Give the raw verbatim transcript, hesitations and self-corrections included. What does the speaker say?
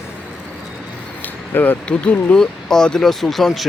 Evet, Dudullu Adile Sultan.